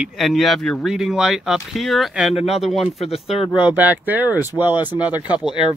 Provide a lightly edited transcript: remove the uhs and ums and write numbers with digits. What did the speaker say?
And you have your reading light up here and another one for the third row back there, as well as another couple air